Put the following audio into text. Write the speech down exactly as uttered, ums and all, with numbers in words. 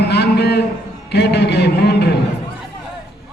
நான்கு, கேடிகே மூன்று.